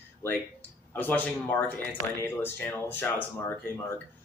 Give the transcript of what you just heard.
Like, I was watching Mark Antinatalist channel. Shout out to Mark. Hey, Mark.